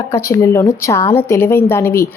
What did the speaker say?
అక్క చెల్లెల్లోనూ చాలా తెలివైన దానివి.